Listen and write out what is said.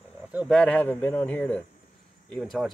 I feel bad I haven't been on here to even talk to